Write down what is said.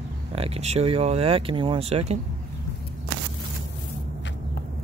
I can show you all that. Give me 1 second.